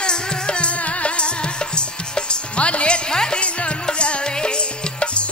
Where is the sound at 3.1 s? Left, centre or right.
Left.